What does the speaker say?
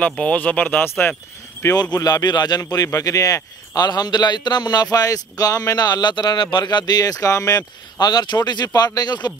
बहुत ज़बरदस्त है, प्योर गुलाबी राजनपुरी बकरियां हैं। अल्हम्दुलिल्लाह इतना मुनाफा है इस काम में ना, अल्लाह ताला ने बरकत दी है इस काम में। अगर छोटी सी पार्ट लेंगे उसको।